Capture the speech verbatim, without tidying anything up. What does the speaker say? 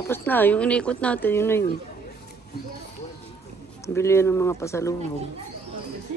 Tapos na, yung iniikot natin, yun na yun. Bili ng mga pasalubong.